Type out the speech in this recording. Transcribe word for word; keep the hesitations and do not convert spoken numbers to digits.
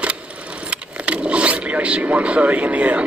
Friendly A C one thirty in the air.